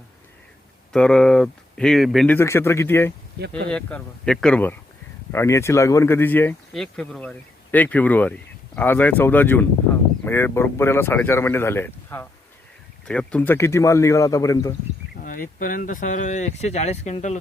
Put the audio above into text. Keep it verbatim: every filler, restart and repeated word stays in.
तर अ, हे भेंडीचं क्षेत्र किती आहे? हे एकर. एकरभर. आणि याची लागवण कधीची आहे? एक फेब्रुवारी. एक फेब्रुवारी. आज आहे चौदा जून. हा. म्हणजे बरोबर याला साडेचार महिने झाले आहेत. हा. तर यात तुमचा किती माल निघाला आतापर्यंत? अं, इथपर्यंत सर एकशे चाळीस क्विंटल.